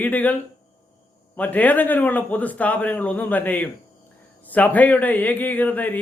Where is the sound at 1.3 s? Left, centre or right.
Left.